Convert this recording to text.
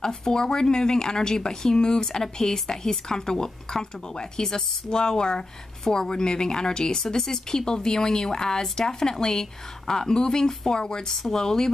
A forward moving energy, but he moves at a pace that he's comfortable with. He's a slower forward moving energy. So this is people viewing you as definitely moving forward slowly.